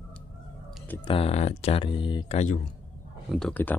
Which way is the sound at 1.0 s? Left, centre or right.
Left.